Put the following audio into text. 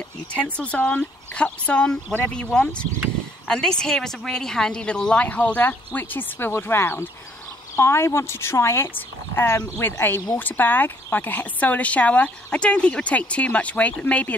Utensils on, cups on, whatever you want. And this here is a really handy little light holder, which is swiveled round. I want to try it with a water bag, like a solar shower. I don't think it would take too much weight, but maybe a